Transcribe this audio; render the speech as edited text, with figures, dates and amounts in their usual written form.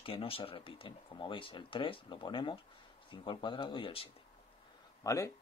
que no se repiten. Como veis, el 3 lo ponemos, 5 al cuadrado y el 7. ¿Vale?